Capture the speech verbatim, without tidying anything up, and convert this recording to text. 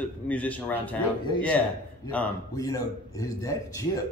Musician around town. Yeah, yeah. yeah. yeah. Um, well, you know, his dad, Chip.